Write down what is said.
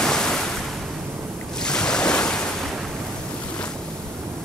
(no speech)